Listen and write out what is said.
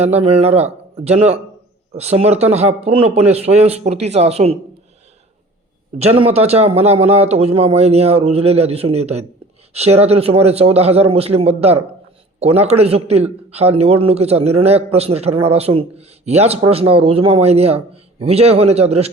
यांना मिळणारा जनसमर्थन हा पूर्णपणे स्वयंस्फूर्तीचा असून जनमताच्या मनामनात उजमा माईन या रुजलेल्या दिसून येत आहेत. शहरातील सुमारे 14,000 मुस्लिम मतदार कोणाकडे झुकतील हा निवडणुकीचा निर्णायक प्रश्न ठरणार असून याच प्रश्नावर उजमा माईन या विजय होण्याच्या दृष्टी.